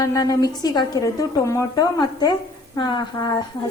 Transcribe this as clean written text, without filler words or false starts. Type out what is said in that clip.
ನಾನು ಮಿಕ್ಸಿಗೆ ಹಾಕಿರೋದು ಟೊಮೊಟೊ ಮತ್ತು.